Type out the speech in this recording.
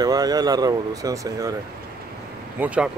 Vaya la revolución, señores. Muchas